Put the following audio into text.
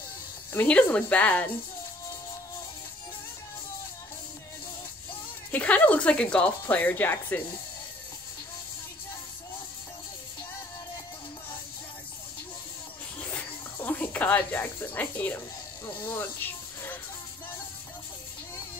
I mean, he doesn't look bad. He kind of looks like a golf player, Jackson. Oh my god, Jackson, I hate him so much.